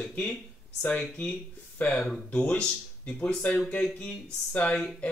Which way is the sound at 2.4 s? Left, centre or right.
Centre.